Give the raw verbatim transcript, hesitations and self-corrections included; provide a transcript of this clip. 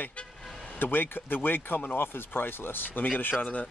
The wig, the wig coming off is priceless. Let me get a shot of that.